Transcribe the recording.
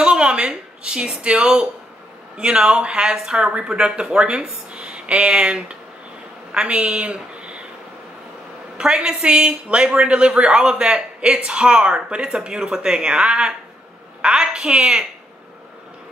A woman. She still, you know, has her reproductive organs. And I mean, pregnancy, labor and delivery, all of that, it's hard, but it's a beautiful thing. And I can't